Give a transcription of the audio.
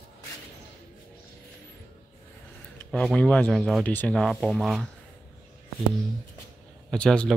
ဝင်ပြီးဆိုရင်ကျွန်တော်ဒီ sensor အပေါ်မှာဒီ adjust လုပ်။